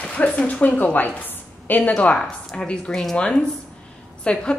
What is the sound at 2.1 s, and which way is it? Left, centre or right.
A woman's voice, centre.